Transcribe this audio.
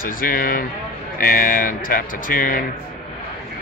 To zoom and tap to tune.